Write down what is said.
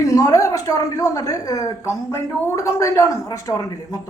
ഇങ്ങോട്ട് റെസ്റ്റോറൻറ്റിൽ വന്നിട്ട് കംപ്ലൈൻറ്റോട് കംപ്ലൈന്റ് ആണ് റെസ്റ്റോറൻറ്റിൽ മൊത്തം.